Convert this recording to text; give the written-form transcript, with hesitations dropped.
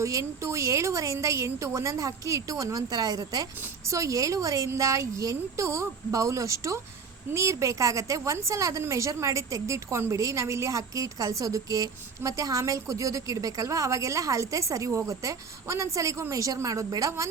8, 7.5ರಿಂದ 8, ಒಂದೊಂದು ಅಕ್ಕಿ ಹಿಟ್ಟು ಒಂದೊಂದು ಥರ ಇರುತ್ತೆ. ಸೊ 7.5ರಿಂದ 8 ಬೌಲಷ್ಟು ನೀರು ಬೇಕಾಗತ್ತೆ. ಒಂದು ಸಲ ಅದನ್ನು ಮೆಷರ್ ಮಾಡಿ ತೆಗೆದಿಟ್ಕೊಂಡ್ಬಿಡಿ. ನಾವಿಲ್ಲಿ ಅಕ್ಕಿ ಹಿಟ್ಟು ಕಲಸೋದಕ್ಕೆ ಮತ್ತು ಆಮೇಲೆ ಕುದಿಯೋದಕ್ಕೆ ಇಡಬೇಕಲ್ವ, ಅವಾಗೆಲ್ಲ ಅಳತೆ ಸರಿ ಹೋಗುತ್ತೆ. ಒಂದೊಂದು ಸಲಿಗೂ ಮೆಷರ್ ಮಾಡೋದು ಬೇಡ. ಒಂದು.